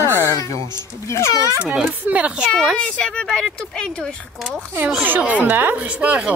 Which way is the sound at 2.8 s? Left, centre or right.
Centre.